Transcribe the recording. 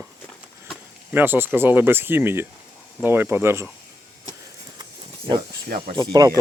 М'ясо сказали без хімії. Давай подержу. Шляпа. Отправка.